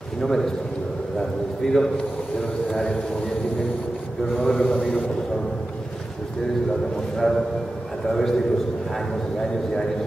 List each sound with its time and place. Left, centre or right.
0.2 s a man's voice: centre
1.6 s a man's voice: centre
4.5 s a man's voice: centre
7.2 s a man's voice: centre